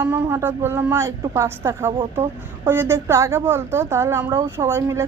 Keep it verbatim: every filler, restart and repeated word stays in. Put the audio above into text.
মাম্মাম হঠাৎ বললাম, মা একটু পাস্তা খাবো। তো ও যদি একটু আগে বলতো তাহলে আমরাও সবাই মিলে।